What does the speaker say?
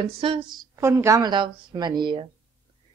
Französ von gammelaus Manier.